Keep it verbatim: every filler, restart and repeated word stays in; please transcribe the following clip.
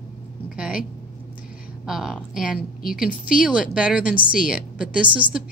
Okay? Uh, and you can feel it better than see it, but this is the